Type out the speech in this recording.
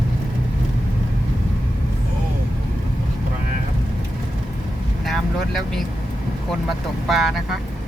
โอ้ ปลาครับ น้ำลดแล้วมี คนมาตกปลานะคะ